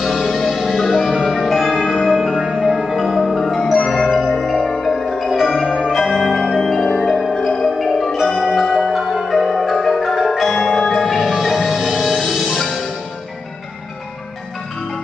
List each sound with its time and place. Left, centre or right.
0.0 s music: centre
1.1 s tubular bells: centre
2.0 s music: centre
2.3 s music: centre
3.0 s music: centre
3.9 s marimba: centre
5.3 s music: centre
5.9 s marimba: centre
7.0 s music: centre
7.8 s marimba: centre
8.5 s music: centre
8.9 s marimba: centre
10.5 s music: centre
11.0 s music: centre